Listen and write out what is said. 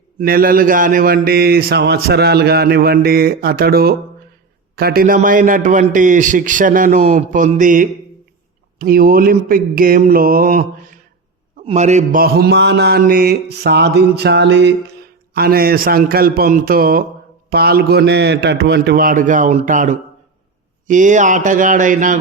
నెలలు కానివ్వండి, సంవత్సరాలు కానివ్వండి, అతడు కఠినమైనటువంటి శిక్షణను పొంది ఈ ఒలింపిక్ గేమ్లో మరి బహుమానాన్ని సాధించాలి అనే సంకల్పంతో పాల్గొనేటటువంటి వాడుగా ఉంటాడు. ఏ ఆటగాడైనా.